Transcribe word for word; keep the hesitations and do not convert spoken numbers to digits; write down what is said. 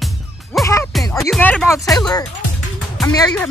What happened? Are you mad about Taylor? I mean, are you